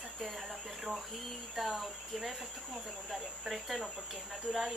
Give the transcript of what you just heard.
Te deja la piel rojita o tiene efectos como secundarios, pero este no, porque es natural.